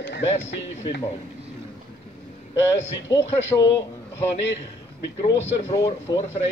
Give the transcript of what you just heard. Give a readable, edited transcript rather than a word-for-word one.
Merci vielmals. Seit Wochen schon habe ich mit grosser Vorfreude.